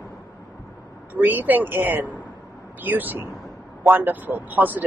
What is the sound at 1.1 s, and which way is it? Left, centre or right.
Speech, right.